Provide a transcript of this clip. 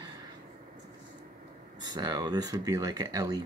So this would be like a LED.